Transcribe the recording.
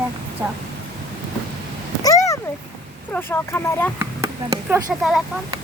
Co? Gadamy. Proszę o kamerę. Proszę telefon.